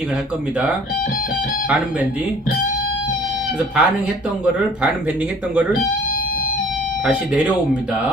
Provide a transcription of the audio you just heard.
할 겁니다. 반음 bending. 그래서 반음했던 거를, 반음 bending 했던 거를 다시 내려옵니다.